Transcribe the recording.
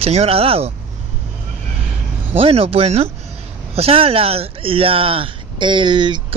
Señor ha dado. Bueno, pues, ¿no? O sea, el